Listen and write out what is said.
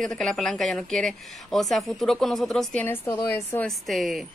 Fíjate que la palanca ya no quiere. O sea, futuro con nosotros tienes todo eso.